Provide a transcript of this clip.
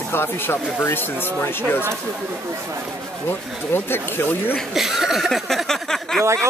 The coffee shop, the barista this morning, she goes, won't that kill you? You're like,